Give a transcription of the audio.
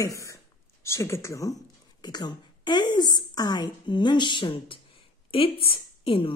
شو قلت لهم؟ قلت لهم as I mentioned it in.